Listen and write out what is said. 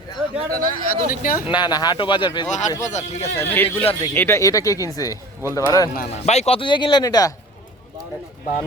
আধুনিক না? না না, হাটও বাজার ফেসবুকে। হাট বাজার, ঠিক আছে, আমি রেগুলার দেখি। এটা কে কিনছে বলতে পারেন? না, না। ভাই, কত দিয়ে কিনলেন এটা?